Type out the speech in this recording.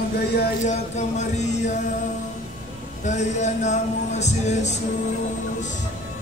Gayaya ka Maria, tay anak mo si Jesus.